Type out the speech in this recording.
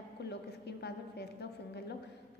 आपको lock screen password, face lock, finger lock।